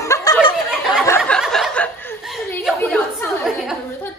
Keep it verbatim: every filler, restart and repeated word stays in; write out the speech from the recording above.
这是一个比较强的人，就是他。